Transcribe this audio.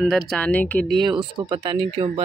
अंदर जाने के लिए, उसको पता नहीं क्यों।